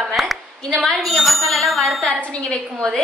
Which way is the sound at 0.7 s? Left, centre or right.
Centre.